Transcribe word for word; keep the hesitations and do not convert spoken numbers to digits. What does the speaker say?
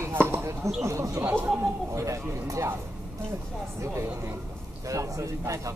它是几万，平价的，你就可以用那个。那条。